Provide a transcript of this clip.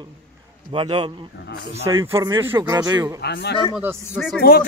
Valjda se informišu, gledaju. Samo da se.